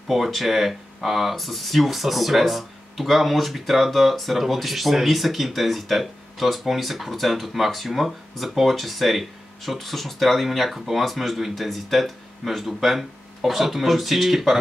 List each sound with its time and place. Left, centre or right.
0.1 s speech: centre